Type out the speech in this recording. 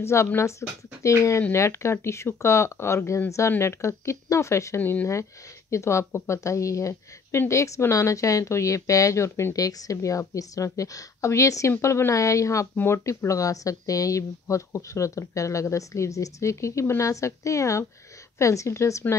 आप बना सकते हैं। नेट का, टिश्यू का और गेंजा नेट का कितना फैशन इन है ये तो आपको पता ही है। पिंटेक्स बनाना चाहें तो ये पैच और पिंटेक्स से भी आप इस तरह के, अब ये सिंपल बनाया, यहाँ आप मोटिफ लगा सकते हैं, ये भी बहुत खूबसूरत और प्यारा लग रहा है। स्लीव्स इस तरीके की बना सकते हैं आप, फैंसी ड्रेस बना।